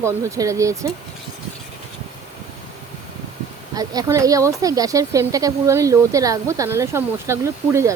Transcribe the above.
গন্ধ ছেড়ে দিয়েছে। আর এখন এই অবস্থায় গ্যাসের ফ্লেমটাকে পুরো আমি লোতে রাখবো, তা নাহলে সব মশলাগুলো পুড়ে যাবে।